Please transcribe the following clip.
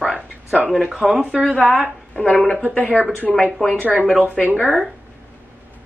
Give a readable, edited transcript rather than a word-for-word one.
Front. So I'm gonna comb through that, and then I'm gonna put the hair between my pointer and middle finger.